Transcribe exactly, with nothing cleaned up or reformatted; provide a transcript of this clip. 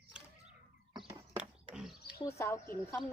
ผู้สาวกินคำ